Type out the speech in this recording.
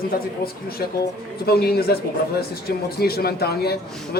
Reprezentację Polski już jako zupełnie inny zespół, prawda? Jesteście mocniejszy mentalnie.